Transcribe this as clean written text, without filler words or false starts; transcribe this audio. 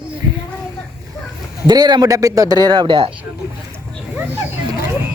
Diri ra mo dapit do, diri ra dia.